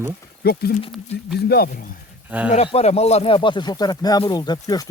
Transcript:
Yok bizim de bura. Bunlar hep var ya mallar ne batı çoklar hep memur oldu, hep göçtü.